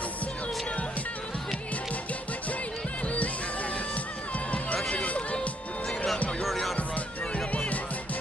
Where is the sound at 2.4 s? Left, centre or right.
Left.